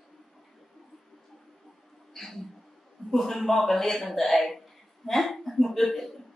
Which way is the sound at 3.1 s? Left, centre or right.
Centre.